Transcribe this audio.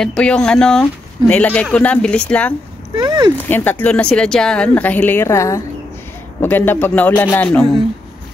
Yan po yung ano, nailagay ko na, bilis lang. Yan, tatlo na sila dyan, nakahilera. Maganda pag naulanan, oh.